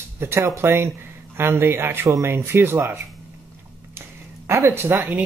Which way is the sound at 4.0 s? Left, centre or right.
Right.